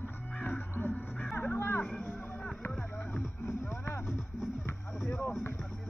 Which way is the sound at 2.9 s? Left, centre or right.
Left.